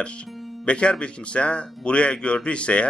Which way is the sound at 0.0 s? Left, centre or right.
Left.